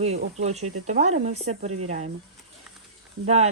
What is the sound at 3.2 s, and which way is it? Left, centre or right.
Speech, right.